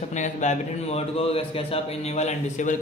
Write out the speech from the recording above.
अपने vibrate mode को कैसे आप enable and disable.